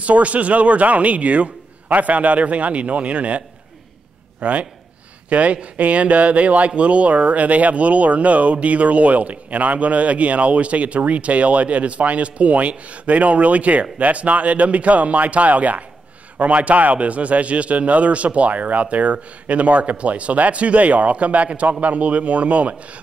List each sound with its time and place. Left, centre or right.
0.0 s speech: right